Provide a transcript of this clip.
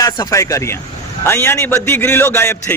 આ સફાઈ કરીએ. અહીંયાની બધી ગ્રીલો ગાયબ થઈ.